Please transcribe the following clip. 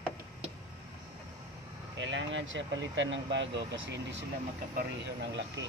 Kailangan siya palitan ng bago kasi hindi sila magkapareho ng laki.